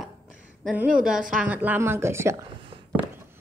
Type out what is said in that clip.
Dan ini udah sangat lama guys ya.